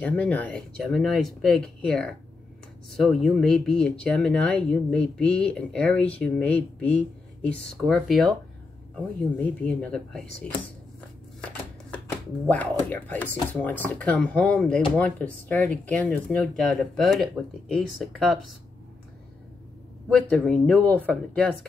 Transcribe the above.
Gemini. Gemini's big here. So you may be a Gemini, you may be an Aries, you may be a Scorpio, or you may be another Pisces. Wow, your Pisces wants to come home. They want to start again. There's no doubt about it, with the Ace of Cups, with the renewal from the Death.